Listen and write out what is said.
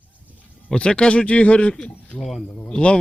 Оце кажуть, Ігор, Лаванда, лаванда.